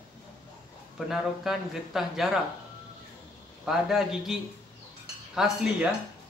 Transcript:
Penarukan getah jarak pada gigi asli ya.